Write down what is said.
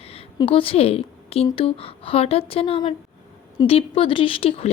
গোছের, কিন্তু হঠাৎ যেন আমার দিব্য দৃষ্টি খুলে।